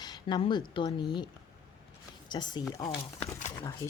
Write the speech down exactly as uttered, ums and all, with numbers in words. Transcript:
น้ำหมึกตัวนี้จะสีออกเดี๋ยวเราให้